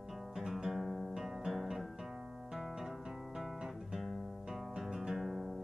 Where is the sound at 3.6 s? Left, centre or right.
Centre.